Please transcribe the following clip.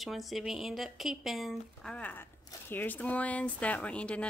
Which ones did we end up keeping? All right, here's the ones that we're ending